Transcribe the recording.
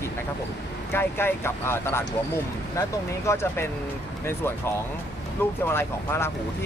กิจนะครับผมใกล้ๆกับตลาดหัวมุม และตรงนี้ก็จะเป็นในส่วนของรูปเทวาลัยของพระราหูที่